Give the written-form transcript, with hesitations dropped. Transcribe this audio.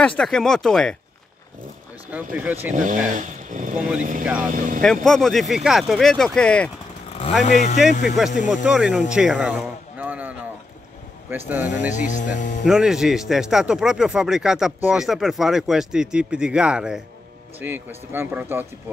Questa che moto è? Questo è un Peugeot 103, un po' modificato. È un po' modificato, vedo che ai miei tempi questi motori non c'erano. No, no, no, no. Questo non esiste. Non esiste, è stato proprio fabbricato apposta per fare questi tipi di gare. Sì, questo qua è un prototipo.